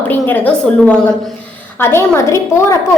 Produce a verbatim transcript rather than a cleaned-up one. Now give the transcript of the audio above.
அப்படிங்கிறத சொல்லுவாங்க. அதே மாதிரி போகிறப்போ.